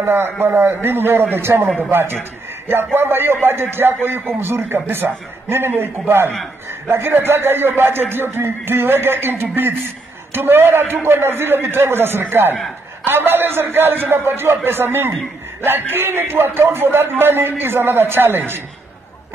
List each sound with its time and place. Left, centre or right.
0.0 s speech: right